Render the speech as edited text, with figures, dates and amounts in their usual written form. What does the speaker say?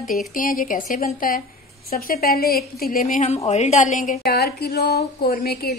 देखते हैं ये कैसे बनता है। सबसे पहले एक पतीले में हम ऑयल डालेंगे। 4 किलो कोरमे के